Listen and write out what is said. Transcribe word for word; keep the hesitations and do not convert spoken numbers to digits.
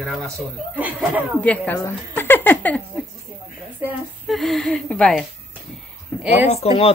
Graba solo. Diez cada. Muchísimas gracias. Vaya. Vamos este. Con otro.